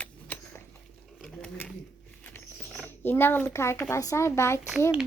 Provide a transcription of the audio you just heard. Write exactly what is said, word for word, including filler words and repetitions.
Yeni aldık arkadaşlar. Belki.